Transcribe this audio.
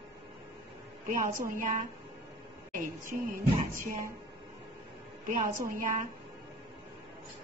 不要重压，均匀打圈，不要重压。